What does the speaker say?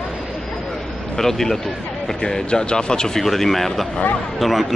Però dilla tu, perché già faccio figure di merda.